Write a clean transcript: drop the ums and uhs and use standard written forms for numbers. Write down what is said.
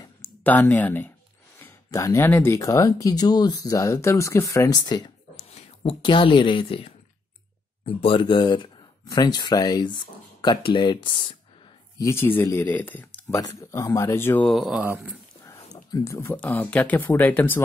तान्या ने देखा कि जो ज़्यादातर उसके फ्रेंड्स थे वो क्या ले रहे थे, burger, French fries, cutlets, ये चीज़ें ले रहे थे। बट हमारे जो क्या क्या फूड आइटम्स।